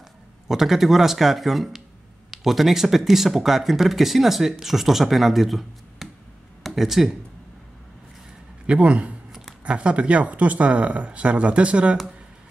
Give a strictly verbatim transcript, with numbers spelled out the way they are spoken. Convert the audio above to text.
Όταν κατηγοράς κάποιον, όταν έχεις απαιτήσεις από κάποιον, πρέπει και εσύ να είσαι σωστός απέναντί του. Έτσι. Λοιπόν, αυτά, παιδιά, οκτώ στα σαράντα τέσσερα.